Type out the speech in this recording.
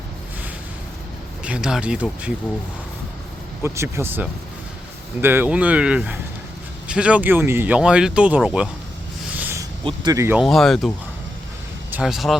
개나리도 피고 꽃이 폈어요. 근데 오늘 최저기온이 영하 1도더라고요. 꽃들이 영하에도 잘 살아.